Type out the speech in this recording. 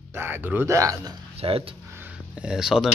Tá grudada, certo? É só dando.